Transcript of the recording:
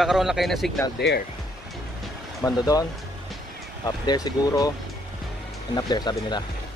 Magkakaroon lang kayo ng signal there. Banda doon. Up there siguro. And up there, sabi nila.